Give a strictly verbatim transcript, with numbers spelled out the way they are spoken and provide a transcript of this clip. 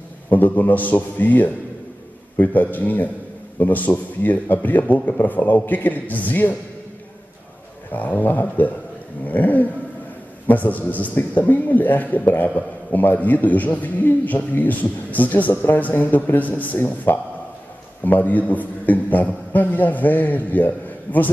Quando a dona Sofia, coitadinha, dona Sofia, abria a boca para falar, o que que ele dizia? Calada, não é? Mas às vezes tem também mulher que é braba. O marido, eu já vi, já vi isso. Esses dias atrás ainda eu presenciei um fato. O marido tentava, ah, minha velha, você